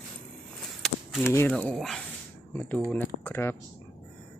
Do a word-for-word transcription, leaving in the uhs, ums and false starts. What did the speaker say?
นี้เรา มาดูนะครับ